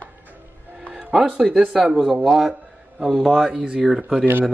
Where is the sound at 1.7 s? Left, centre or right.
Centre.